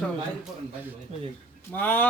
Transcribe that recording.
মা।